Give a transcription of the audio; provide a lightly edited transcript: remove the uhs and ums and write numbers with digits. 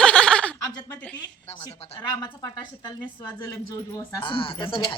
आमच्यात म्हणते ती रामाचा पाटा. रामाचा पाटा शीतल नेसवा जलम जोडी वसा असं म्हणते ते. तसं बी आहे.